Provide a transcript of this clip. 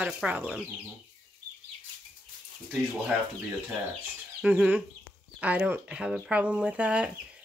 A problem. Mm-hmm. But these will have to be attached. Mm-hmm. I don't have a problem with that.